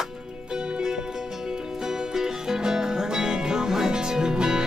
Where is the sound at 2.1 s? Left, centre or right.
Centre.